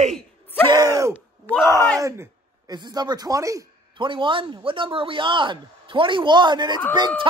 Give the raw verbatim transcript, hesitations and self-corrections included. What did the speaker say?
Two, one. Is this number twenty? twenty-one? What number are we on? twenty-one, and it's big time.